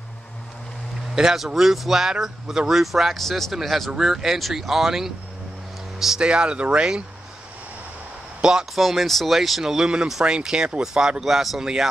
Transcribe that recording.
It has a roof ladder with a roof rack system. It has a rear entry awning. Stay out of the rain. Block foam insulation, aluminum frame camper with fiberglass on the